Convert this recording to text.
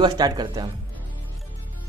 Start करते हैं।